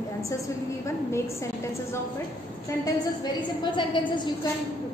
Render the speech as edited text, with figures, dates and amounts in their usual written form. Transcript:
Answers will be given. Make sentences of it. Sentences, very simple sentences you can.